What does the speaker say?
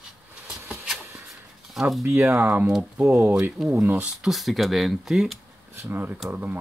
Abbiamo poi uno stuzzicadenti, se non ricordo male.